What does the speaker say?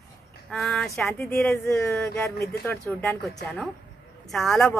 శాంతి ధీరజ్ గారి మిద్దె తోట చూడడానికి వచ్చాను. చాలా.